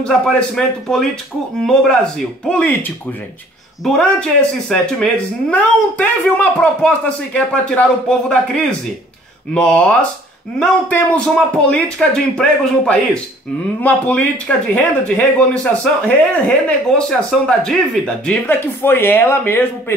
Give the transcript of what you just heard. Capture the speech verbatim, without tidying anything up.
Desaparecimento político no Brasil. Político, gente. Durante esses sete meses, não teve uma proposta sequer para tirar o povo da crise. Nós não temos uma política de empregos no país, uma política de renda, de renegociação, re, renegociação da dívida, dívida que foi ela mesmo.